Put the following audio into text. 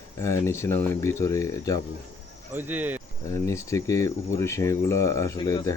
নিচে নামে ভিতরে যাব। ওই যে নিচ থেকে উপরে সিঁড়িগুলো আসলে।